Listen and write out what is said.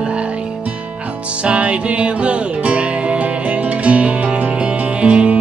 Outside in the rain.